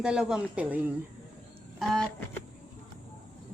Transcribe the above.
Dalawang piling. At